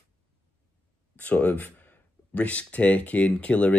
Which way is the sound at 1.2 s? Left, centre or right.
Left.